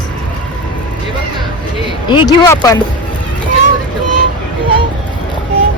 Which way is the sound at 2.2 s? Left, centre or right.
Centre.